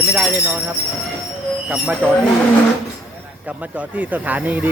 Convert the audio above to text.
ไม่ได้แน่นอนครับ กลับมาจอดที่สถานีดี